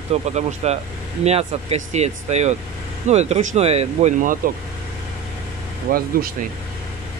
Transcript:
То потому что мясо от костей отстает. Ну, это ручной отбойный молоток. Воздушный.